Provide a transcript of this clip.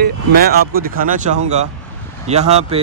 मैं आपको दिखाना चाहूँगा यहाँ पे।